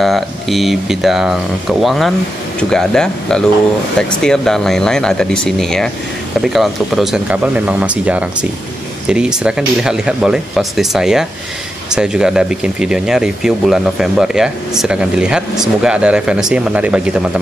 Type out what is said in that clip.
Di bidang keuangan juga ada, lalu tekstil dan lain-lain ada di sini ya. Tapi kalau untuk produsen kabel memang masih jarang sih. Jadi silakan dilihat-lihat boleh watchlist saya. Saya juga ada bikin videonya review bulan November ya. Silakan dilihat. Semoga ada referensi yang menarik bagi teman-teman.